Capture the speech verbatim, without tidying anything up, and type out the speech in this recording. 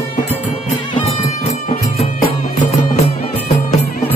(no speech)